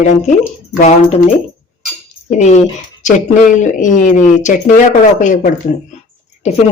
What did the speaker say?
చేయడానికి బాగుంటుంది. ఇది చట్నీగా కూడా ఉపయోగపడుతుంది. టిఫిన్.